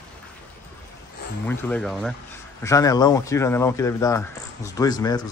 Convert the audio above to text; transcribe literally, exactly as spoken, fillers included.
Muito legal, né? Janelão aqui, janelão aqui deve dar uns dois metros.